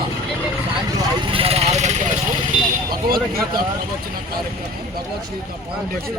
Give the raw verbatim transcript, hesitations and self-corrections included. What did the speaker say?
సాయంత్రం ఐదున్నర ఆరు గంటలకు భగవద్గీత ప్రవచన కార్యక్రమం, భగవద్గీత ఫౌండేషన్.